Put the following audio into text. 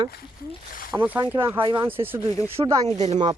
Ama sanki ben hayvan sesi duydum. Şuradan gidelim abi.